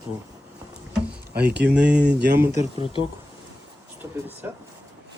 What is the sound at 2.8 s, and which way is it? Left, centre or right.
Speech, left.